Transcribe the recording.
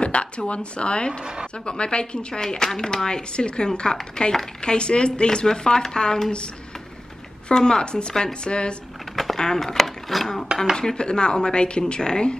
Put that to one side. So I've got my baking tray and my silicone cupcake cases. These were £5 from Marks and Spencer's, and I can't get them out. I'm just going to put them out on my baking tray.